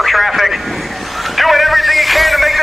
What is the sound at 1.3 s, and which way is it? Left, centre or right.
Music, centre.